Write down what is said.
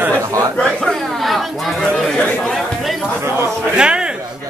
Darren!